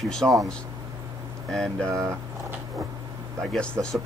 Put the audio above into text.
Few songs, and I guess the